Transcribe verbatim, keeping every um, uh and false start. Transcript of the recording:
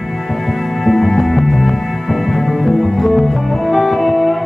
(no speech)